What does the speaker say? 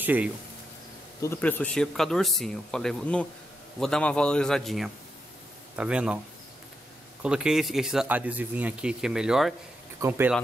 Cheio. Tudo preço cheio por causa do ursinho. Falei, não, vou dar uma valorizadinha. Tá vendo, ó? Coloquei esse adesivinho aqui que é melhor, que comprei lá.